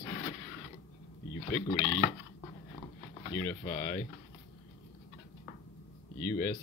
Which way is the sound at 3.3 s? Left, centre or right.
Centre.